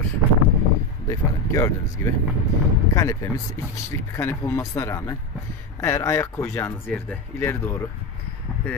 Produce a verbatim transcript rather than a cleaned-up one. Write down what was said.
Bunu da ifade edeyim. Gördüğünüz gibi kanepemiz iki kişilik bir kanepe olmasına rağmen eğer ayak koyacağınız yerde ileri doğru.